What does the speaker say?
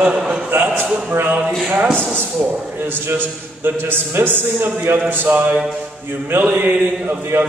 But that's what morality passes for, is just the dismissing of the other side, the humiliating of the other.